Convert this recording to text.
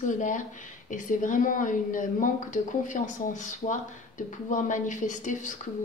Solaire et c'est vraiment un manque de confiance en soi de pouvoir manifester ce que vous